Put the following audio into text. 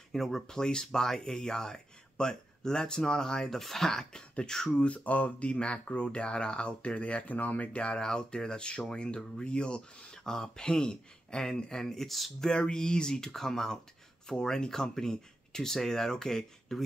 replaced by AI. But let's not hide the fact, the truth of the macro data out there, the economic data out there that's showing the real pain. And it's very easy to come out for any company to say that, okay, the